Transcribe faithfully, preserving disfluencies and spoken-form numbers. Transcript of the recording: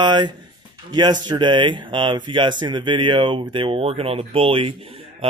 Yesterday. Um, if you guys seen the video, they were working on the bully.